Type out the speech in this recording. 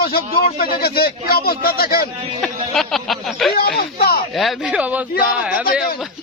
সব জোর পেকে গেছে। কি অবস্থা দেখেন, কি অবস্থা, হেভি অবস্থা, হেভি।